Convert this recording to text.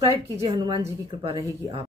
Subscribe कीजिए, हनुमान जी की कृपा रहेगी आप।